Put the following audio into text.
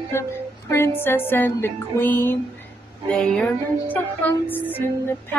The princess and the queen. They are the hunts in the